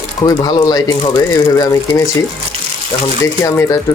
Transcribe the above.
খুবই ভালো লাইটিং হবে এইভাবে আমি কিনেছি। এখন দেখি আমি এটা একটু।